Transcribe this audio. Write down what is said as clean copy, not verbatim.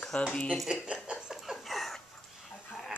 Cubby.